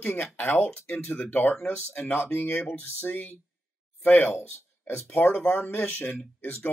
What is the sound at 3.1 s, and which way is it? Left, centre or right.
Speech, left.